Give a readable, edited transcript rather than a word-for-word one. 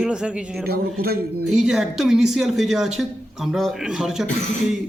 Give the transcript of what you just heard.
Sir কিছু এটা কোথায়? এই যে একদম ইনিশিয়াল ফেজে আছে, আমরা 4:30-এর দিকেই।